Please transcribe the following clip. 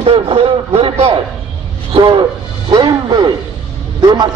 They feel very bad. So same way, they must.